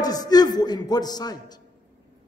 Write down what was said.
Is evil in God's sight.